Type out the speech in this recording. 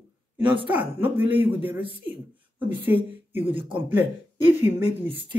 You understand? No be only you go dey receive. No be say you go dey complain. If you make mistake.